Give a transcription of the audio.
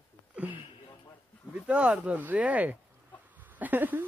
Víctor, sonríe.